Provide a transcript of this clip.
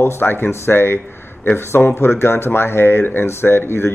Most I can say, if someone put a gun to my head and said either